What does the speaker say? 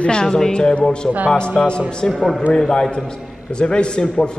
Dishes on the table, so pasta, some simple grilled items, because they're very simple.